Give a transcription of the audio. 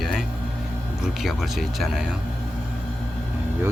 물기가 벌써 있잖아요.